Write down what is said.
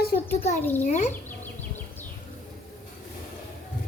சுட்டுக்காதீங்க.